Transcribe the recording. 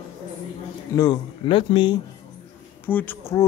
No, let me put